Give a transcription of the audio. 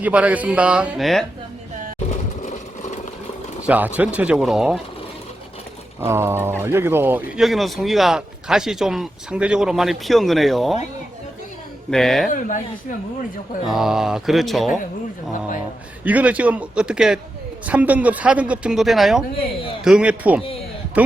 바라겠습니다. 네. 자, 전체적으로 여기는 송이가 가시 좀 상대적으로 많이 피운 거네요. 네. 물을 많이 주시면 물건이 좋고요. 아, 그렇죠. 물건이 좀 나빠요. 이거는 지금 어떻게 3등급, 4등급 정도 되나요? 등외품.